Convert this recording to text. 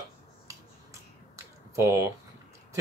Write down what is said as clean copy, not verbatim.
For